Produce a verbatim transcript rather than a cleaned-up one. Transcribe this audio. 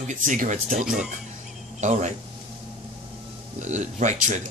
Go get cigarettes, don't look. Alright. Uh, right trigger.